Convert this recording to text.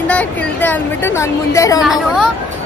ಕಿಲ್ದೆ ಅಂದ್ಬಿಟ್ಟು ನಾನು ಮುಂದೆ ನಾನು.